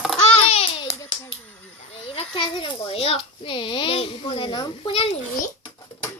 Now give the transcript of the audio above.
네, 이렇게 하시는 겁니다. 네, 이렇게 하시는 거예요. 네. 네, 이번에는 포냐님이.